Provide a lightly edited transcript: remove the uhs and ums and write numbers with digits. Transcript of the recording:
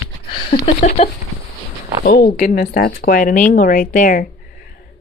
Oh goodness, that's quite an angle right there.